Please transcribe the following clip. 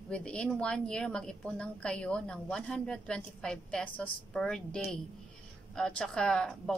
Within 1 year, mag-ipon lang kayo ng 125 pesos per day. At saka,